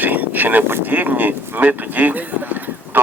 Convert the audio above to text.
Чи не подібні ми тоді до